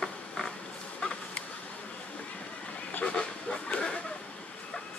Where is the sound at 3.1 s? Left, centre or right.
Left.